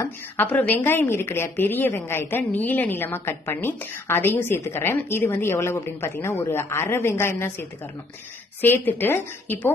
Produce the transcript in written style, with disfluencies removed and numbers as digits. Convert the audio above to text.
அப்புறம் வெங்காயம் இருக்கு இல்லையா, பெரிய வெங்காயத்தை நீள நீளமா கட் பண்ணி அதையும் சேர்த்துக்கிறேன். இது வந்து எவ்வளவு அப்படின்னு பாத்தீங்கன்னா ஒரு அரை வெங்காயம் தான் சேர்த்துக்கணும். சேர்த்துட்டு இப்போ